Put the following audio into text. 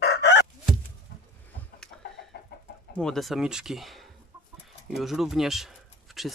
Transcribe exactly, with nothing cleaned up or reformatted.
Młode samiczki już również w